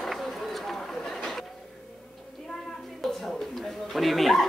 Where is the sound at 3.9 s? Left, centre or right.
Centre.